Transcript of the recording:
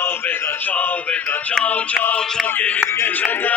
Bella ciao, bella ciao, ciao, ciao, gelip geçenler.